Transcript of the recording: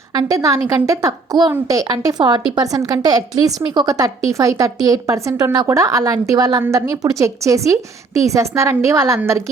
అంటే దానికంటే తక్కువ ఉంటే, అంటే 40% కంటే అట్లీస్ట్ మీకు ఒక 35, 38% ఉన్నా కూడా అలాంటి వాళ్ళందరినీ ఇప్పుడు చెక్ చేసి తీసేస్తున్నారండి. వాళ్ళందరికీ.